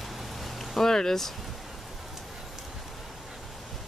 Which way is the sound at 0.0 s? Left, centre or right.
Centre.